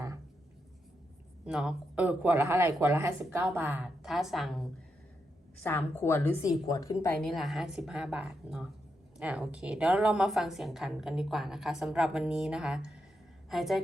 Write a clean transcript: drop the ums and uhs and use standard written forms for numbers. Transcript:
เนาะเออขวดละเท่าไหร่ขวดละ59 บาท ถ้าสั่ง 3 ขวดหรือ 4 ขวดขึ้นไปนี่แหละ55 บาทเนาะ โอเค เดี๋ยวเรามาฟังเสียงขันกันดีกว่านะคะสำหรับวันนี้นะคะ หายใจ